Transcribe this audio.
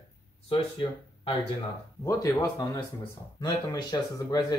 с осью ординат. Вот его основной смысл. Но это мы сейчас изобразили.